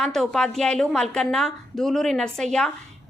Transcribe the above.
ప్రాంత ఉపాధ్యాయులు మల్కన్న, దూలూరి నర్సయ్య,